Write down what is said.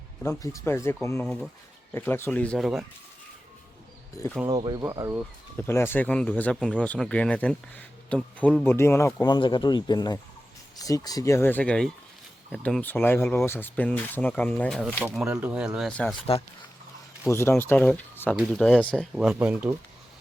একদম fix price যে, কম নহ'ব। 1,40,000 টকা এইখন ল'ব পাৰিব। আৰু এইফালে আছে এখন 2015 চনৰ গ্ৰেণ্ড আই10, একদম ফুল বডি, মানে অকণমান জেগাটো ৰিপেইণ্ট নাই, চিকচিকীয়া হৈ আছে গাড়ী, একদম চলাই ভাল পাব, ছাছপেনশ্যনৰ কাম নাই। আৰু টপ মডেলটো হয়, এলয় আছে, আষ্টা, পুছ ষ্টাৰ্ট হয়, চাবি দুটাই আছে, 1.2।